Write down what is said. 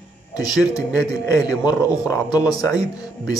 تيشيرت النادي الأهلي مرة أخرى عبد الله السعيد.